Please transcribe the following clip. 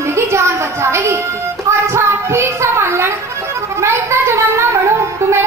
की जान बच जावेगी। अच्छा ठीक सै मालण, मैं इतना जनाना बनूं, तू मेरा।